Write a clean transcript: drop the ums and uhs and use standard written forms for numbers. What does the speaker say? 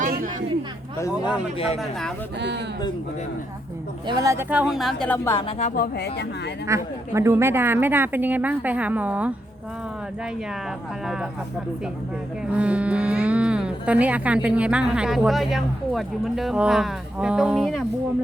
เพราะว่ามันเข้าหน้าหนาวด้วยมันจะยิ่งตึงประเด็นน่ะ แต่เวลาจะเข้าห้องน้ำจะลำบากนะคะ พอแผลจะหายนะคะ อ่ะมาดูแม่ดาแม่ดาเป็นยังไงบ้างไปหาหมอ ก็ได้ยาพารากับอักเสบมาแก้ ตอนนี้อาการเป็นไงบ้างหายปวด ก็ยังปวดอยู่เหมือนเดิมค่ะ อ๋อ แต่ตรงนี้น่ะบวม